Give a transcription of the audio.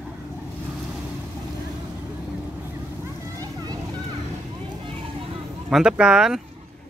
Mantap kan?